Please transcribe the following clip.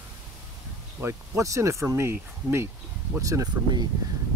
Like, what's in it for me? Me. What's in it for me?